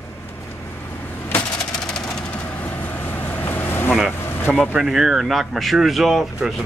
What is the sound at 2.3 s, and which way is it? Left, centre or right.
Vehicle, left.